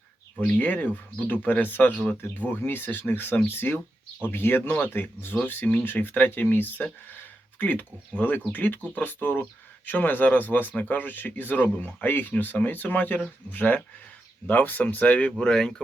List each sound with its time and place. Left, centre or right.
0.3 s speech: centre